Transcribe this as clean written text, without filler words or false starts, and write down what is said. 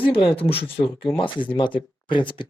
Зібране, тому що все, руки в маслі, знімати, в принципі,